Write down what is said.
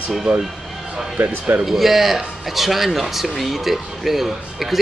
Although, bet this better work. Yeah, I try not to read it, really, because